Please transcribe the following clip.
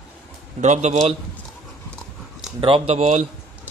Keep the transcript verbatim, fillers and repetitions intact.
Drop the ball. Drop the ball.